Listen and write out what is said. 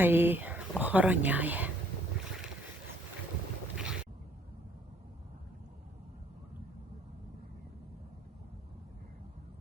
Її охороняє.